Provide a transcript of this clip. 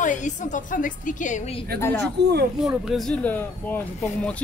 Ils sont en train d'expliquer, oui. Et donc du coup, bon, le Brésil, bon, je vais pas vous mentir.